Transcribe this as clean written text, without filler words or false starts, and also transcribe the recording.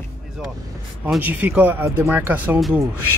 Mas ó, onde fica a demarcação do